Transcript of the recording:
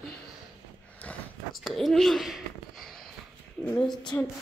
Let's go in. Let's turn.